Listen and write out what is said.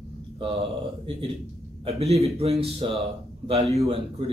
I believe it brings value and credibility.